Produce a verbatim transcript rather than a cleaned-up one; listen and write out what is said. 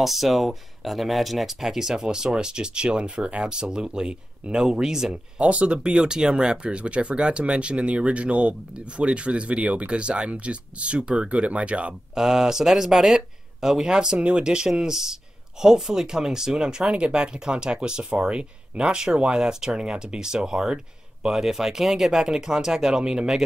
Also, an Imaginext Pachycephalosaurus just chilling for absolutely no reason. Also the B O T M Raptors, which I forgot to mention in the original footage for this video because I'm just super good at my job. Uh, so that is about it. Uh, we have some new additions hopefully coming soon. I'm trying to get back into contact with Safari. Not sure why that's turning out to be so hard, but if I can get back into contact, that'll mean a Mega